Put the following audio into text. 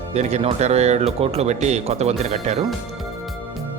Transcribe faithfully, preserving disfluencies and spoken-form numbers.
దీనికి నూట ఇరవై ఏడు కోట్లు పెట్టి కొత్త వంతెన కట్టారు.